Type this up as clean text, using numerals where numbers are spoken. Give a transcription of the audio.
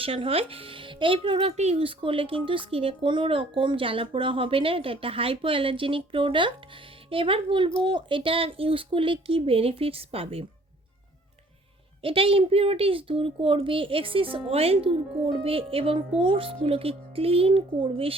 হয়। এই প্রোডাক্টটি ইউজ করলে কিন্তু স্কিনে কোনো রকম জ্বালাপোড়া হবে না। এটা একটা hypo allergenic product. এবার বলবো এটা ইউজ করলে কি বেনিফিটস পাবে। এটা ইম্পিউরিটিস দূর করবে, এক্সেস অয়েল দূর করবে এবং পোর্সগুলোকে ক্লিন করবে।